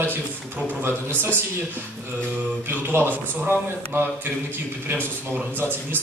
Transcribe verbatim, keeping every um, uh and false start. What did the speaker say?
Про проведення сесії, е, підготували факсограми на керівників підприємств, установ, організацій міста.